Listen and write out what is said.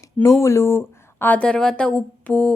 నువ్వులు, ఆ తర్వాత ఉప్పు.